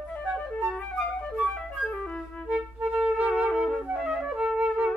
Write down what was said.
(no speech)